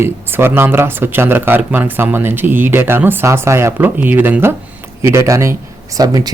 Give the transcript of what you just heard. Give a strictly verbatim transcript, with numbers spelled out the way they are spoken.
స్వర్ణాంధ్ర స్వచ్ఛాంధ్ర కార్యక్రమానికి సంబంధించి ఈ డేటాను సాసా యాప్లో ఈ విధంగా ఈ డేటాని సబ్మిట్.